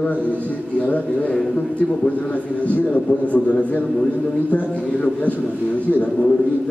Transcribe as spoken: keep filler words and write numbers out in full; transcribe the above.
Y, decir, y habrá que ver, un tipo puede tener una financiera, lo pueden fotografiar moviendo guita, y es lo que hace una financiera, mover guita.